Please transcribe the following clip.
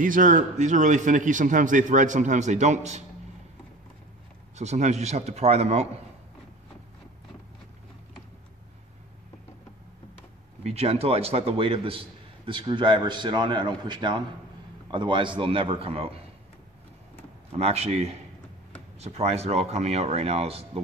These are really finicky. Sometimes they thread, sometimes they don't. So sometimes you just have to pry them out. Be gentle. I just let the weight of the screwdriver sit on it. I don't push down. Otherwise, they'll never come out. I'm actually surprised they're all coming out right now. The